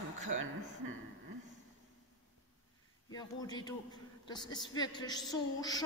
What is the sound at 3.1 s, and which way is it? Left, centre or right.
A woman's voice, centre.